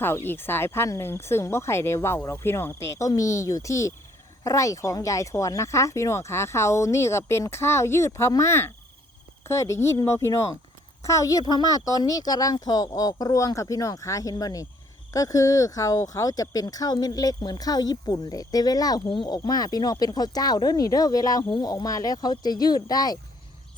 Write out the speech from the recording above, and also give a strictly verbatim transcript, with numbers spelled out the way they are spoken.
ข้าวอีกสายพันธุ์หนึ่งซึ่งบ่ใครได้เว้าหรอกพี่น้องแต่ก็มีอยู่ที่ ไร่ของยายทอนนะคะ พี่น้องคะเขานี่ก็เป็นข้าวยืดพม่า เคยได้ยินบ่พี่น้อง ข้าวยืดพม่าตอนนี้กำลังถอกออกรวงค่ะพี่น้องคะเห็นบ่นี่ ก็คือเขาเขาจะเป็นข้าวเม็ดเล็กเหมือนข้าวญี่ปุ่นเลยแต่เวลาหุงออกมาพี่น้องเป็นข้าวเจ้าเด้อนี่เด้อเวลาหุงออกมาแล้วเขาจะยืดได้